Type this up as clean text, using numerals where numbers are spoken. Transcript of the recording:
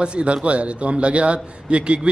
बस इधर को आ जा रही, तो हम लगे हाथ ये किक भी।